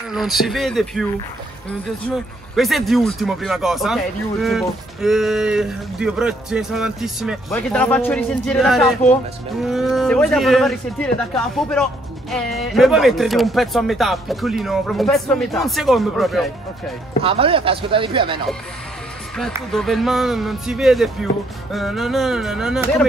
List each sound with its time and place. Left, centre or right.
0.1 s speech: centre
2.5 s speech: centre
17.2 s speech: centre
19.3 s speech: centre